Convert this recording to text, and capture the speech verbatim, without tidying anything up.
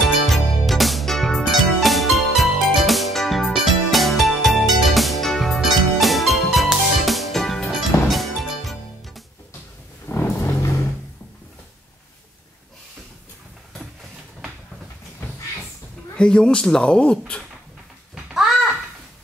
Hey Jungs, laut! Ah!